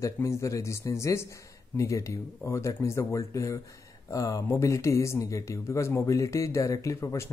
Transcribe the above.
That means the resistance is negative, or that means the mobility is negative, because mobility is directly proportional.